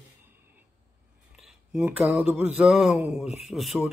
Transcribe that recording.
No canal do Bruzão, eu sou.